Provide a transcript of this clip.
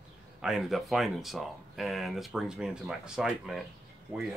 I ended up finding some, and this brings me into my excitement. We